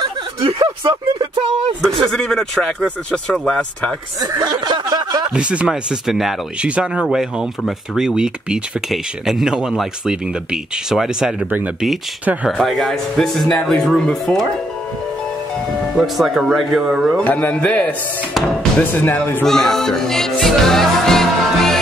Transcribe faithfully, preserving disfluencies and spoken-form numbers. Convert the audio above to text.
Do you have something to tell us? This isn't even a track list, it's just her last text. This is my assistant, Natalie. She's on her way home from a three-week beach vacation, and no one likes leaving the beach. So I decided to bring the beach to her. All right, guys, this is Natalie's room before. Looks like a regular room. And then this, this is Natalie's room after.